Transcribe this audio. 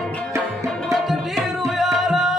و د ډېرو یارانو.